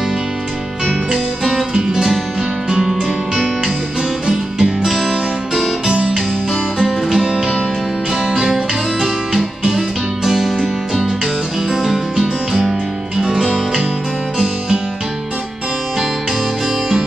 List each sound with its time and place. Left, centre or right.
1.1 s music: centre
1.7 s music: right
2.8 s music: centre
4.3 s music: centre
9.7 s music: centre
11.7 s music: centre